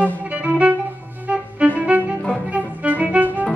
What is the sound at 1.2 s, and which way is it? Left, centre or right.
Music, right.